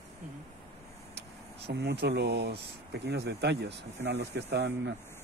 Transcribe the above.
Son muchos los pequeños detalles, al final, los que están.